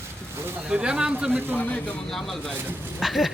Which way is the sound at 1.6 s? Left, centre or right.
Left.